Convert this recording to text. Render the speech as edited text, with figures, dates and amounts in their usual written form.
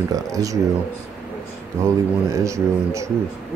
Israel, the Holy One of Israel in truth.